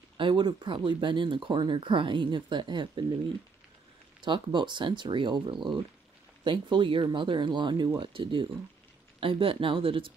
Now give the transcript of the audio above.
I would have probably been in the corner crying if that happened to me. Talk about sensory overload. Thankfully, your mother-in-law knew what to do. I bet now that it's